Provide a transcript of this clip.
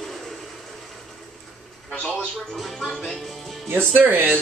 There's always room for improvement. Yes, there is.